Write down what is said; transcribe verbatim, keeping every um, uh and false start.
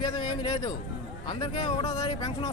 భేదం ఏమీ లేదు, అందరికీ ఒకటో తారీఖు పెన్షన్.